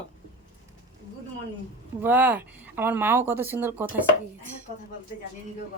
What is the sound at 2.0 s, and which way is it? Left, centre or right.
Speech, centre.